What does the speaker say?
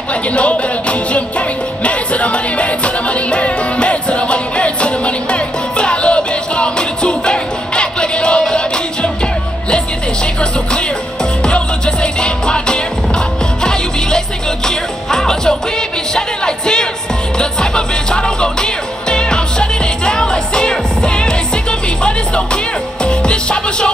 Like you know better be Jim Carrey. Married to the money, married to the money, married to the money, married to the money, married. Fly little bitch, call me the Tooth Fairy. Act like you know better be Jim Carrey. Let's get this shit crystal clear. Yo, look just ain't it, my dear. How you be lacing good gear, but your wig be shedding like tears. The type of bitch I don't go near. I'm shutting it down like Sears. They sick of me, but it's no care. This chopper show.